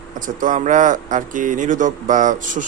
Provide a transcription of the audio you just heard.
আচ্ছা, তো আমরা আর কি নিরোধক বা